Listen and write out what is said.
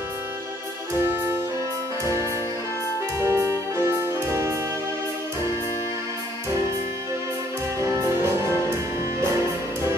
(no speech)